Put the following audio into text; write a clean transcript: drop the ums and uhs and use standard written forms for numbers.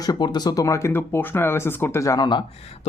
পড়তেছো, তোমরা কিন্তু প্রশ্ন অ্যানালাইসিস করতে জানো না। তো।